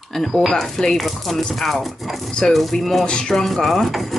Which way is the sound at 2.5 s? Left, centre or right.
Centre.